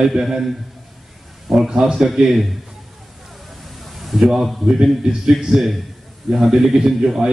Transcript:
बहन और खास करके जो आप विभिन्न डिस्ट्रिक्ट से यहाँ डेलीगेशन जो आए।